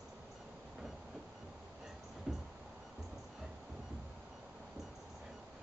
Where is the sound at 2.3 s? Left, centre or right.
Centre.